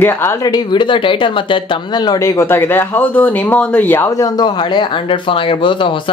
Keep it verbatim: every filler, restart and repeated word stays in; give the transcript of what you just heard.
Already ವಿಡಿಯೋದ title ಮತ್ತೆ thumbnail ನೋಡಿ ಗೊತ್ತಾಗಿದೆ. ಹೌದು, ನಿಮ್ಮ ಒಂದು ಯಾವುದೇ ಒಂದು ಹಳೆ ಆಂಡ್ರಾಯ್ಡ್ ಫೋನ್ ಆಗಿರ್ಬೋದು ಅಥವಾ ಹೊಸ.